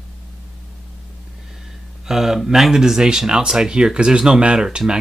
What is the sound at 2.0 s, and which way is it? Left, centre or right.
Speech, centre.